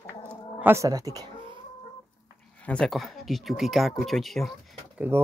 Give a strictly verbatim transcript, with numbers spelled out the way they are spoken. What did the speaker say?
Hát szeretik ezek a kis tyukikák, úgyhogy ja, közben.